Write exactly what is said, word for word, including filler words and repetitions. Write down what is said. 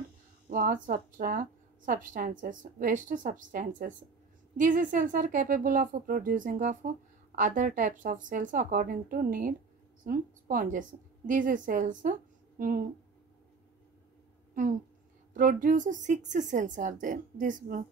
Waste substances, waste substances. These cells are capable of producing of other types of cells according to need. Sponges. These cells mm, mm, produce six cells are there. This.